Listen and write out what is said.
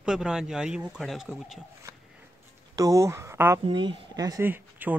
ऊपर ब्रांच जा रही है, वो खड़ा है उसका गुच्छा। तो आपने ऐसे छोड़।